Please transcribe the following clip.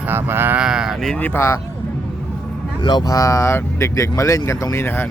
ครับนี่เราพาเด็กๆมาเล่นกันตรงนี้นะฮะ